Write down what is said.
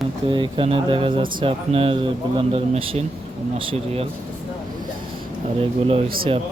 তো এখানে দেখা যাচ্ছে আপনার ব্লেন্ডার মেশিন 79 রিয়াল। আর এগুলো হচ্ছে।